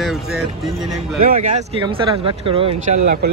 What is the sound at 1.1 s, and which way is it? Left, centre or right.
Speech, centre.